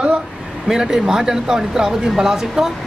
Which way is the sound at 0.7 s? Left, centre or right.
Centre.